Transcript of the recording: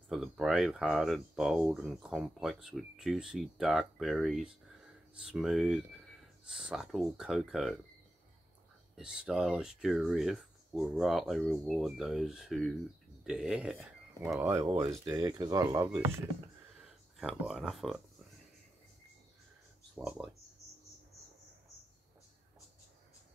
For the brave-hearted, bold and complex with juicy dark berries, smooth, subtle cocoa. This stylish Durif will rightly reward those who dare. Well, I always dare because I love this shit. I can't buy enough of it. It's lovely.